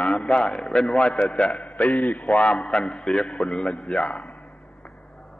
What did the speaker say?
าได้ เว้นไว้แต่จะตีความกันเสียคนละอย่าง